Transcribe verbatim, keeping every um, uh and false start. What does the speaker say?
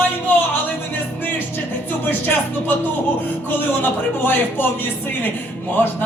Майно, але ви не знищите цю безчесну потугу, коли вона перебуває в повній силі. Можна.